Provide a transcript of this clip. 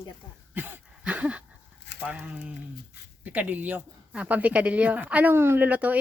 Pang pikadilyo. Ah, pampikadilyo. Anong lulutuin?